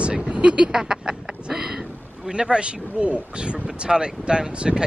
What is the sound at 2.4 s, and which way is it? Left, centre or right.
Speech, right.